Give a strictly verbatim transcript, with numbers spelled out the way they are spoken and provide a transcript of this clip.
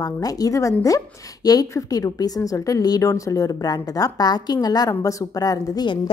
வாங்கினேன். இது வந்து எயிட் ஃபிஃப்டி ருபீஸ்ன்னு சொல்லிட்டு லீடோன்னு சொல்லி ஒரு பிராண்டு தான். பேக்கிங் எல்லாம் ரொம்ப சூப்பராக இருந்தது. எந்த